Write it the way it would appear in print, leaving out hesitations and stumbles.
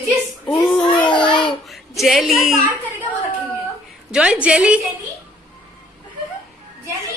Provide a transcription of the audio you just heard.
Oh, jelly. Joy, jelly.